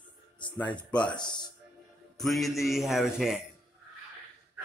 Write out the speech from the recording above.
It's nice bus. Pretty have his hand.